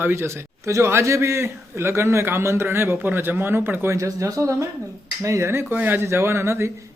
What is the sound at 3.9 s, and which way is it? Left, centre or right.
Speech, right.